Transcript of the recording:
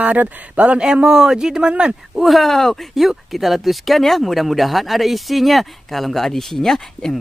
Balon emoji teman-teman. Wow, yuk kita letuskan ya. Mudah-mudahan ada isinya. Kalau nggak ada isinya, yang